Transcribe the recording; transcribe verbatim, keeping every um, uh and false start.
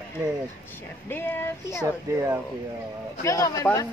Nih, Chef Dea Chef Dea Vio. Siapa?